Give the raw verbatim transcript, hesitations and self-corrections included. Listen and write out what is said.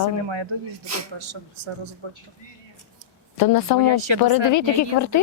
Це немає доїзду, по-перше, все розбито. Та на самому ще до серпня передовій такі квартири.